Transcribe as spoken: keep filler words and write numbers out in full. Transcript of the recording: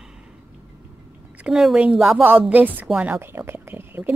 It's gonna rain lava on this one. Okay, okay, okay, okay. We can.